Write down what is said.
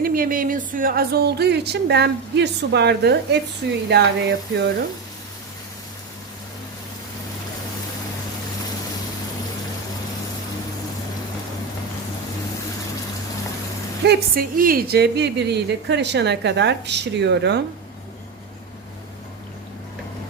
Benim yemeğimin suyu az olduğu için ben bir su bardağı et suyu ilave yapıyorum. Hepsi iyice birbiriyle karışana kadar pişiriyorum.